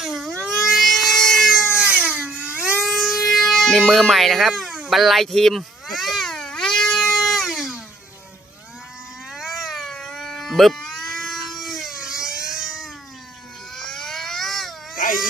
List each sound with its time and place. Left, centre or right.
0.0 s vehicle: centre
0.4 s a sound: centre
1.8 s a sound: centre
2.8 s music: centre
9.3 s cat: centre
13.7 s baby cry: centre